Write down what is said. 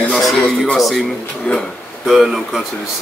You gonna see me? You gonna see me? Yeah. Cuz don't come to the